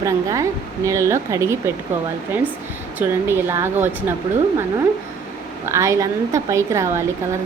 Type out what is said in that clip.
శుభ్రంగా నీళ్ళలో కడిగి పెట్టుకోవాలి ఫ్రెండ్స్. చూడండి, ఇలాగ వచ్చినప్పుడు మనం ఆయిల్ అంతా పైకి రావాలి, కలర్.